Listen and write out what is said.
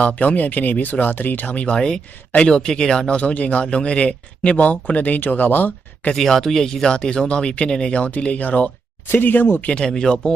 ပြောင်းပြန်ဖြစ်နေပြီဆိုတာသတိထားမိပါတယ်။အဲ့လိုဖြစ်ခဲ့တာနောက်ဆုံးချိန်ကလွန်ခဲ့တဲ့နှစ်ပေါင်း9သိန်းကျော်ကပါ။ကစီဟာသူ့ရဲ့ရည်းစားသေဆုံးသွားပြီဖြစ်နေတဲ့အကြောင်းသိလိုက်ရတော့စိတ်ထိခိုက်မှုပြင်းထန်ပြီးတော့ပုံ